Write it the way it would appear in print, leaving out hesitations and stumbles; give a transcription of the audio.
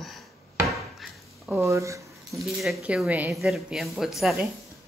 और भी रखे हुए हैं इधर भी हैं बहुत सारे।